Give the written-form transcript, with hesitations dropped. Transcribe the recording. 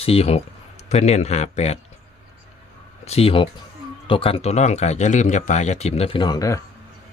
46 เพื่อนเน้น58 46 ตัวกันตัวร่องก็อย่าลืมอย่าป่าอย่าถิ่มนะพี่น้องเด้อ